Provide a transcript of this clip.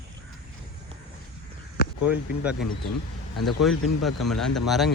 கோயில் பின்பக்கம் நிற்கும். அந்த கோயில் பின்பக்கமெல்லாம் அந்த மரங்கள்.